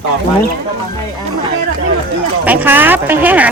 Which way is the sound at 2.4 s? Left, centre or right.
Centre.